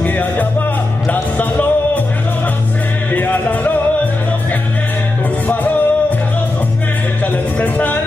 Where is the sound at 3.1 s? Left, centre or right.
Left.